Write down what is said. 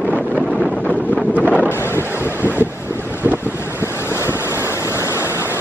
(no speech)